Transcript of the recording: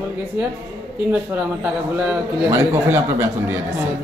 গেছি আর 3 মাস পরে আমার টাকাগুলো ক্লিয়ার। মানে কফিল আপনার বেতন দিয়ে দিচ্ছে।